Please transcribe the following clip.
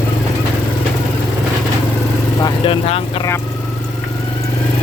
ไปเดินทางกลับ